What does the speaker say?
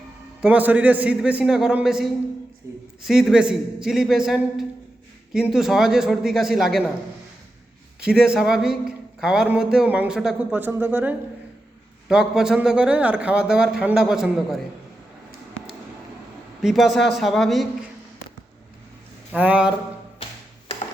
তোমার শরীরে শীত বেশি না গরম বেশি? শীত বেশি। চিলি পেশেন্ট, কিন্তু সহজে সর্দি কাশি লাগে না। খিদে স্বাভাবিক। খাওয়ার মধ্যেও মাংসটা খুব পছন্দ করে, টক পছন্দ করে, আর খাওয়া দাওয়ার ঠান্ডা পছন্দ করে। পিপাসা স্বাভাবিক। আর।